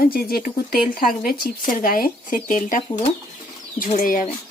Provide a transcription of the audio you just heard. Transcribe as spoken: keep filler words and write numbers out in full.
যে যেটুকু তেল থাকবে চিপসের গায়ে সেই তেলটা পুরো ঝরে যাবে।